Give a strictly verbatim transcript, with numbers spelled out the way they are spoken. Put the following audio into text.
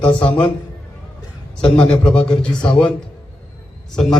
सामंत, सन्मान्य प्रभाकरजी सावंत, सन्मान.